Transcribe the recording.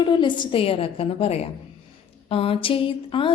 To do list തയ്യാറാക്കാമെന്ന് പറയാം. ആ.